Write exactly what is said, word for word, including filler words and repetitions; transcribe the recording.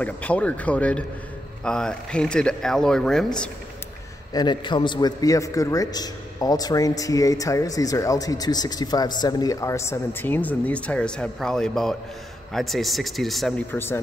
Like a powder coated uh, painted alloy rims, and it comes with B F Goodrich all-terrain T A tires. These are L T two sixty-five seventy R seventeens, and these tires have probably about, I'd say sixty to seventy percent.